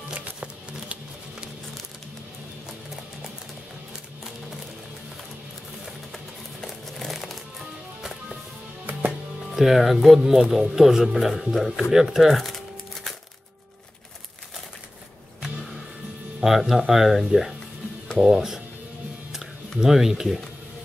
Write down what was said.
Так, God Model тоже, блин, Dark Electro. А, на Айрленде. Класс. Новенький.